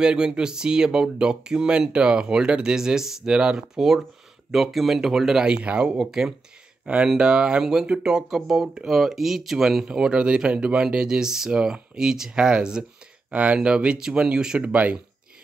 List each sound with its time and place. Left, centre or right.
0.0 s speech: centre
14.6 s speech: right